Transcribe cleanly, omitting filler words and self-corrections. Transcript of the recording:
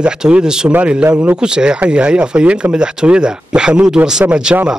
Madaxtooyada Somaliland, uuna ku saxeexan yahay afhayeenka madaxtooyada Maxamuud Warsame Jaamac.